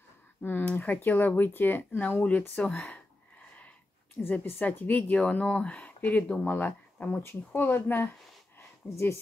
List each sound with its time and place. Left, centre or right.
0.4 s speech: left
4.2 s speech: left
4.6 s speech: left
5.9 s speech: left
6.2 s speech: left
8.5 s a sound: left